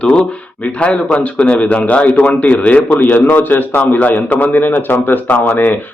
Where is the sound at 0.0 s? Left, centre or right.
Left.